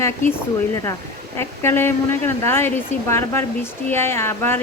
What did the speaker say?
কিছু হইলে না। এককালে মনে করেন দাঁড়ায় রয়েছি, বারবার বৃষ্টি আয় আবার।